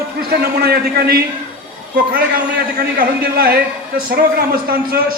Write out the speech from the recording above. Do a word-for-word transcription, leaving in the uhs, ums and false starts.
उत्कृष्ट नमुना या ठिकाणी कोकराळे गावनं या ठिकाणी घालून दिलेला आहे. तर सर्व ग्रामस्थांचं.